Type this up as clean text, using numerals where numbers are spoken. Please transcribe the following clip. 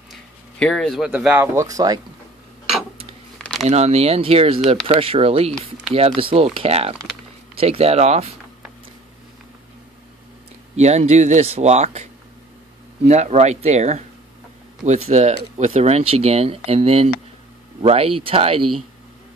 Here is what the valve looks like. And on the end here is the pressure relief. You have this little cap. Take that off. You undo this lock nut right there with the wrench again, and then righty tighty.